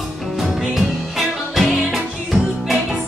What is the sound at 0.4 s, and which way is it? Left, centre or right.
Music, centre.